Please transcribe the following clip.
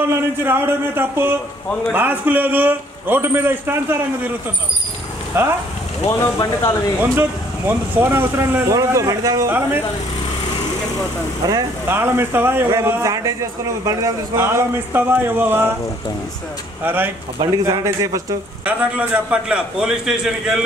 నుంచి రావడమే తప్పు. మాస్క్ లేదు, రోడ్డు మీద ఇష్టానుసారంగా తిరుగుతున్నారు. ముందు ముందు ఫోన్ అవసరం లేదు. తాళం ఇస్తావా? తాళం ఇస్తావా ఇవ్వవా? రైట్, బండికి శానిటైజ్ చేయి ఫస్ట్. చెప్పట్లే, పోలీస్ స్టేషన్కి వెళ్ళి.